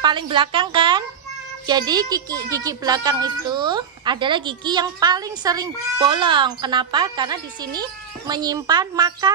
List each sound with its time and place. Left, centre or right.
0.0 s speech: centre